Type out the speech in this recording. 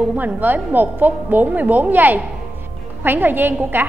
Của mình với 1 phút 44 giây. Khoảng thời gian của cả.